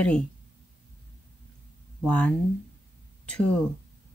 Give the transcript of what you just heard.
3, 1, 2.